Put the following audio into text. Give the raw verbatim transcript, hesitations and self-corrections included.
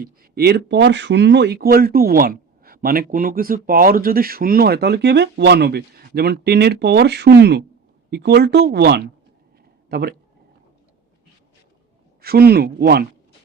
এর পাওয়ার শূন্য equal to one, মানে কোনো কিছুর পাওয়ার যদি শূন্য হয় তাহলে কী হবে? ওয়ান হবে। যেমন টেনের পাওয়ার শূন্য equal to one, তারপরে শূন্য ওয়ান।